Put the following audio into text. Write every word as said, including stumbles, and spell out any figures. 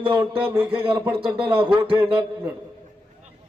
ఉంటా, మీకే కనపడుతుంటా, నాకు ఓటేయండి అంటున్నాడు.